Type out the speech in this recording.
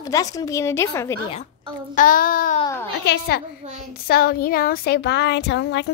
But that's going to be in a different video. Oh. Okay, so you know, say bye and tell them like and